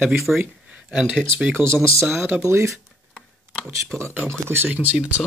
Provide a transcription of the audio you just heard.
Heavy 3, and hits vehicles on the side, I believe. I'll just put that down quickly so you can see the top.